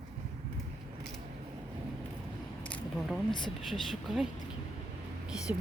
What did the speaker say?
Ворони собі щось шукають такі. Якісь.